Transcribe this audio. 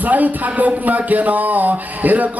যাই থাকুক না কেন, এরকম।